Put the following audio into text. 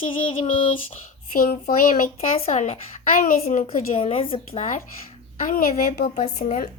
Pişirirmiş. Finfo yemekten sonra annesinin kucağına zıplar. Anne ve babasının